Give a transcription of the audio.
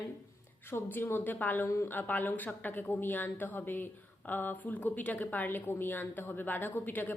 সবজির মধ্যে পালং শাকটাকে কমিয়ে আনতে হবে, ফুলকপিটাকে পারলে কমিয়ে আনতে হবে, বাঁধাকপিটাকে।